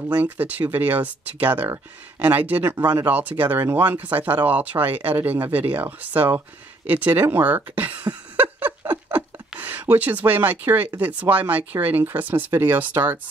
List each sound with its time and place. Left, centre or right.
0.1 s speech: right
9.1 s a sound: right
11.0 s speech: right